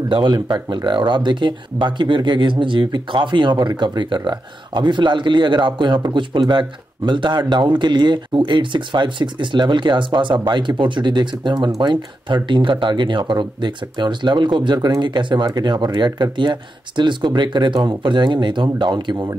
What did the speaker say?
Double impact मिल रहा है। और आप देखें बाकी पेयर के अगेंस्ट में जीबीपी काफी यहाँ पर रिकवरी कर रहा है। अभी फिलहाल के लिए अगर आपको यहाँ पर कुछ पुल बैक मिलता है डाउन के लिए 28656 इस लेवल के आसपास आप बाई की अपॉर्चुनिटी देख सकते हैं। 1.13 का टारगेट यहाँ पर देख सकते हैं और इस लेवल को ऑब्जर्व करेंगे कैसे मार्केट यहाँ पर रिएक्ट करती है। स्टिल इसको ब्रेक करे तो हम ऊपर जाएंगे, नहीं तो हम डाउन की मूवमेंट।